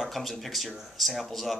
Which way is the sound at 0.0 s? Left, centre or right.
Centre.